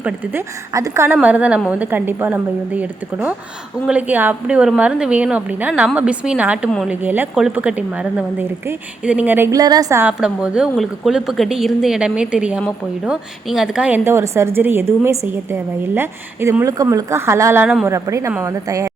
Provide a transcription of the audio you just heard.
படுத்துது. அதுக்கான மருந்தை நம்ம வந்து கண்டிப்பாக நம்ம வந்து எடுத்துக்கணும். உங்களுக்கு அப்படி ஒரு மருந்து வேணும் அப்படின்னா நம்ம பிஸ்மி நாட்டு மூலிகையில் கொழுப்பு கட்டி மருந்து வந்து இருக்குது. இதை நீங்கள் ரெகுலராக சாப்பிடும்போது உங்களுக்கு கொழுப்பு கட்டி இருந்த இடமே தெரியாமல் போயிடும். நீங்கள் அதுக்காக எந்த ஒரு சர்ஜரி எதுவுமே செய்ய தேவையில்லை. இது முழுக்க முழுக்க ஹலாலான முறைப்படி நம்ம வந்து தயார்.